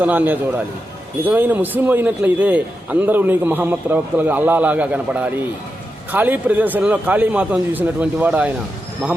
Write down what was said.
చూడాలి. నిజమైన ముస్లిం అయినట్లయితే అందరూ నీకు మహమ్మద్ ప్రవక్తలుగా అల్లాలాగా కనపడాలి. ఖాళీ ప్రదేశంలో కాళీమాతను చూసినటువంటి వాడు ఆయన.